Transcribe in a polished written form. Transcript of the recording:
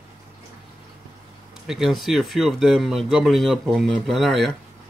I can see a few of them gobbling up on planaria.